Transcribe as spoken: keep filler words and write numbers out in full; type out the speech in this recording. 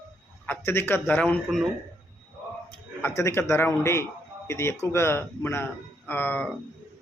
అత్యధిక ధర ఉంటును అత్యధిక ధర ఉండి ఇది ఎక్కువగా మన.